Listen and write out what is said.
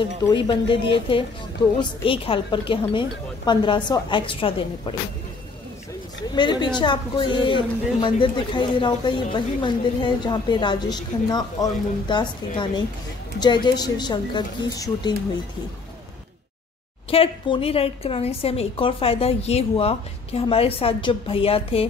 दो ही बंदे दिए थे, तो उस एक हेल्पर के हमें 1500 एक्स्ट्रा देने पड़े। मेरे पीछे आपको ये मंदिर दिखाई दे रहा होगा, ये वही मंदिर है जहाँ पे राजेश खन्ना और मुमताज़ के गाने जय जय शिव शंकर की शूटिंग हुई थी। खैर, पोनी राइड कराने से हमें एक और फ़ायदा ये हुआ कि हमारे साथ जो भैया थे।